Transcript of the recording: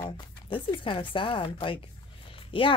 This is kind of sad. Like, yeah,